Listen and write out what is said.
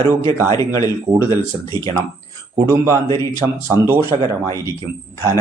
ആരോഗ്യകാര്യങ്ങളിൽ കൂടുതൽ ശ്രദ്ധിക്കണം. കുടുംബാന്തരീക്ഷം സന്തോഷകരമായിരിക്കും.